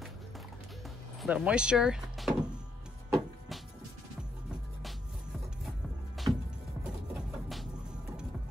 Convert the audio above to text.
A little moisture.